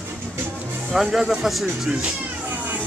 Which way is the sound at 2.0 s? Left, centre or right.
Right.